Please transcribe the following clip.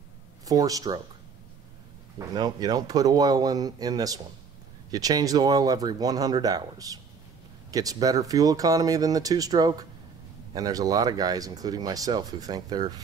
Four-stroke. You know, you don't put oil in this one. You change the oil every 100 hours. Gets better fuel economy than the two-stroke, and there's a lot of guys, including myself, who think their